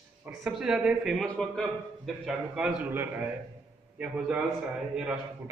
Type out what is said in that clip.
और सबसे ज़्यादा फेमस हुआ कब? जब चालुक्यास रूलर आए या होजाल्स आए या राष्ट्रकूट।